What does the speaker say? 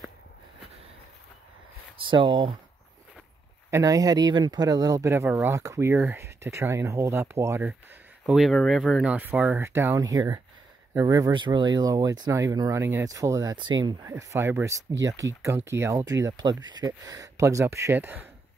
So, and I had even put a little bit of a rock weir to try and hold up water. But we have a river not far down here. The river's really low. It's not even running, and it's full of that same fibrous, yucky, gunky algae that plugs up shit.